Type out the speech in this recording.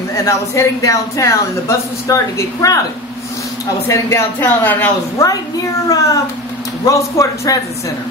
And I was heading downtown, and the bus was starting to get crowded. I was heading downtown, and I was right near Rose Quarter Transit Center.